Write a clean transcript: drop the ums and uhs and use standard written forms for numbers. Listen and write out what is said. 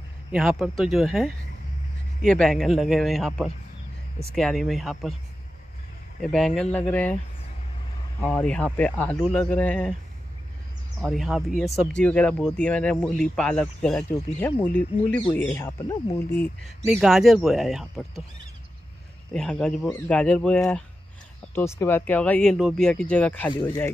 यहाँ पर तो जो है ये बैंगन लगे हुए हैं, यहाँ पर इस क्यारी में यहाँ पर ये बैंगन लग रहे हैं और यहाँ पे आलू लग रहे हैं। और यहाँ भी ये सब्जी वगैरह बो दी है मैंने, मूली पालक वगैरह जो भी है, मूली बोई है यहाँ पर ना, मूली नहीं गाजर बोया है यहाँ पर। तो यहाँ गाजर बोया है। अब तो उसके बाद क्या होगा, ये लोबिया की जगह खाली हो जाएगी।